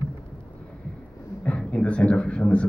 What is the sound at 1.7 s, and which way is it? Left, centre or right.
Speech, left.